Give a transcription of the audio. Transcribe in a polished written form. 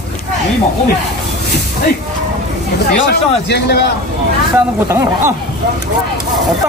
没毛病。哎，不要上街那个扇子给我等一会儿啊！我。